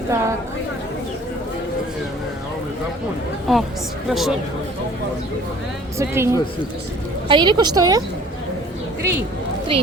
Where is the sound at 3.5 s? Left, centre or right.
Centre.